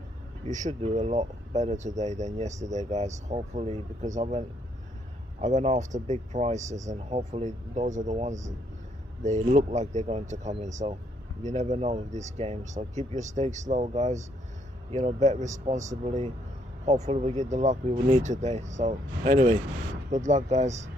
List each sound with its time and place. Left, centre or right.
0.5 s speech: right